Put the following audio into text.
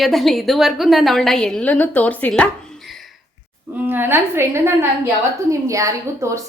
ವಿಡಿಯೋದಲ್ಲಿ ಇದುವರೆಗೂ ನಾನು ಅವಳನ್ನ ಎಲ್ಲೂ ತೋರಿಸಿಲ್ಲ. ನನ್ನ ಫ್ರೆಂಡನ್ನ ನಾನು ಯಾವತ್ತೂ ನಿಮ್ಗೆ ಯಾರಿಗೂ ತೋರಿಸಿಲ್ಲ.